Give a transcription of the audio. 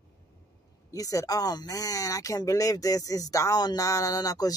You said, oh man, I can't believe this is down now, no, no, no, because